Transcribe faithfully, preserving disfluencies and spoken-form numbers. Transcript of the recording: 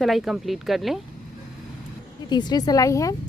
सिलाई कंप्लीट कर लें। ये तीसरी सिलाई है।